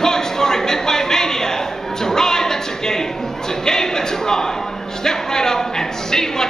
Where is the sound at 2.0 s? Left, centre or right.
Centre.